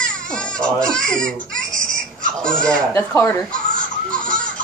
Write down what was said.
Oh, that's cute. Who's that? That's Carter.